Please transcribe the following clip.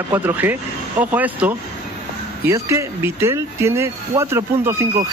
4G. Ojo a esto. Y es que Bitel tiene 4.5G.